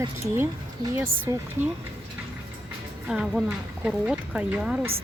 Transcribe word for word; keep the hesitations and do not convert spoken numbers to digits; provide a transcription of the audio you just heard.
Такі є сукні. Вона коротка, ярус.